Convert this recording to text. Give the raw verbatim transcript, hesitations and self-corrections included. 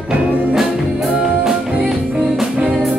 Let me love if you can.